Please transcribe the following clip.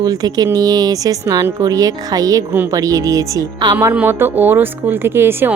School থেকে নিয়ে এসে স্নান করিয়ে খাইয়ে ঘুম পাড়িয়ে দিয়েছি। আমার মতো ওরও স্কুল থেকে এসে।